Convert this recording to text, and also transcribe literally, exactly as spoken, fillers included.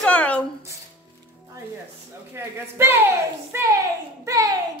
Carl. Ah, yes. Okay, I guess Bang! Bang! Bang!